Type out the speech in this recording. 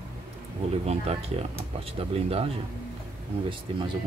Vou levantar aqui a parte da blindagem. Vamos ver se tem mais algum.